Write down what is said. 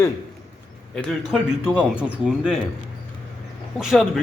애들 털 밀도가 엄청 좋은데 혹시라도.